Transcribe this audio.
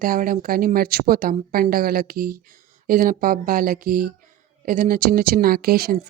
తేవడం కానీ మర్చిపోతాం. పండగలకి, ఏదైనా పబ్బాలకి, ఏదైనా చిన్న చిన్న అకేషన్స్.